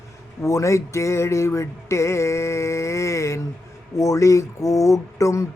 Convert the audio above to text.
உனை தேடிவிட்டேன் ஒளி கூட்டும்.